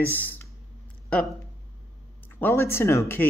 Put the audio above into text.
Is, well, it's an okay